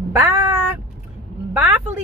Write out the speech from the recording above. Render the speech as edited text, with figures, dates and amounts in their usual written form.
Bye. Bye, Felicia.